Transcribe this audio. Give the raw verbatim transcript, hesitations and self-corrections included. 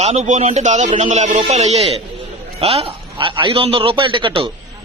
రాను పోను అంటే దాదాపు రెండు వందల యాభై రూపాయలు అయ్యాయి. ఆ? ఐదు వందల రూపాయలు టికెట్.